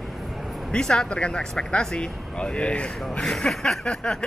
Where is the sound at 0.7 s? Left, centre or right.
Centre.